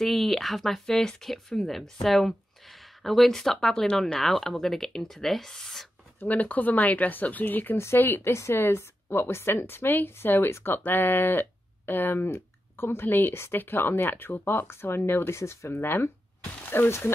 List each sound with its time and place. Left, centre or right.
0.0 s speech: centre
6.1 s a woman's voice: centre